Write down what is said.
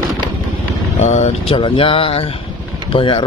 Jalannya banyak.